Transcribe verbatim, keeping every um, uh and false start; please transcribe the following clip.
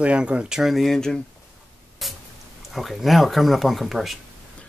I'm going to turn the engine. Okay, now we're coming up on compression.